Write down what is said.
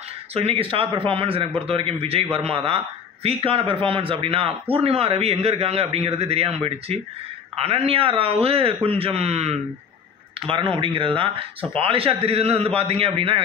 So இன்றைக்கி star performance எனக்கு பொறுத்த வரைக்கும் விஜய் வர்மா தான். வீக்கான பெர்ஃபார்மன்ஸ் அப்படின்னா பூர்ணிமா ரவி எங்கே இருக்காங்க அப்படிங்கிறது தெரியாமல் போயிடுச்சு. அனன்யா ராவு கொஞ்சம் வரணும் அப்படிங்கிறது தான். ஸோ பாலிஷாக தெரியுதுன்னு வந்து பார்த்தீங்க அப்படின்னா.